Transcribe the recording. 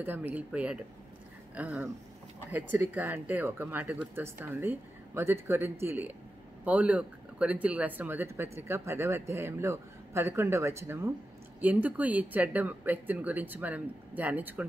మిగిలిపోయాడు. హెచ్చరిక అంటే ఒక మాట గుర్తొస్తుంది. మొదటి కొరింథీలు, పౌలు కొరింథీయులకు రాసిన మొదటి పత్రిక 10వ అధ్యాయంలో 11వ వచనము. ఎందుకు ఈ చెడ్డ వ్యక్తిని గురించి మనం ధ్యానించుకుంటున్నాం?